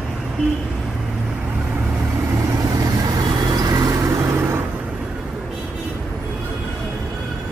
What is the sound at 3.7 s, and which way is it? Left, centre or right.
Vehicle, right.